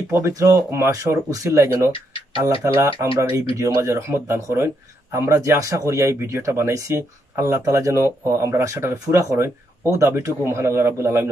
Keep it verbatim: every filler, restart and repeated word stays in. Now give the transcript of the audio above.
পবিত্র মাসের উসিল্লায় যেন আল্লাহ তাআলা আমরা এই ভিডিওর মাঝে রহমত দান করেন। আমরা যে আশা করি এই ভিডিওটা বানাইছি, আল্লাহ তাআলা যেন আমরা আশাটা পুরা করেন, ও দাবিটুকু মহান আল্লাহ রাব্বুল আলামিন।